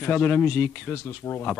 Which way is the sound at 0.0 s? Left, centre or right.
Left.